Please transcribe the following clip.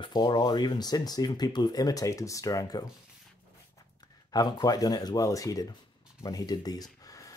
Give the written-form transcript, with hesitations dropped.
Before or even since. Even people who've imitated Steranko haven't quite done it as well as he did when he did these.